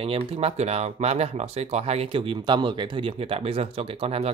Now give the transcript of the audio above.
Anh em thích map kiểu nào map nhá, nó sẽ có hai cái kiểu ghim tâm ở cái thời điểm hiện tại bây giờ cho cái con Hanwha.